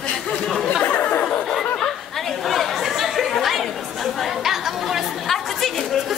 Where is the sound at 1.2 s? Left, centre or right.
Left.